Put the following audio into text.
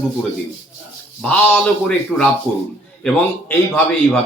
করে দিন, ভালো করে একটু রাব করুন এবং এইভাবে।